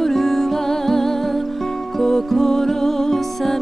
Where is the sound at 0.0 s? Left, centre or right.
Centre.